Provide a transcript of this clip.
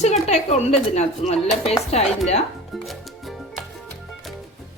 കട്ടയൊക്കെ ഉണ്ട് ഇതിനകത്ത്, നല്ല പേസ്റ്റ് ആയില്ല.